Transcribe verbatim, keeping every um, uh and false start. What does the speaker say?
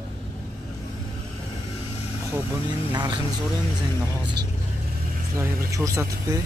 Xo'p, buni endi narxini so'raymiz endi hozir. Sizlarga bir ko'rsatib beray.